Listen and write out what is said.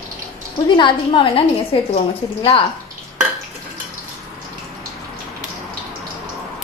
புதினா அதிகமாக வேணால் நீங்கள் சேர்த்துக்கோங்க, சரிங்களா?